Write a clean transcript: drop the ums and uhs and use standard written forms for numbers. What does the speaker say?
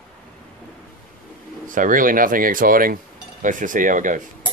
So really nothing exciting. Let's just see how it goes.